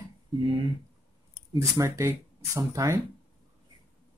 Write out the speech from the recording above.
This might take some time.